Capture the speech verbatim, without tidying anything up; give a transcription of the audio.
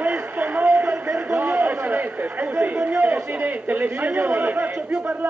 Questo modo è vergognoso. No, Presidente, scusi, è vergognoso. Presidente, le Ma io non la faccio più parlare.